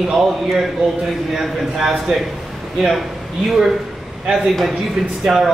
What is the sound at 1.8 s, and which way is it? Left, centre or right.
Speech, centre.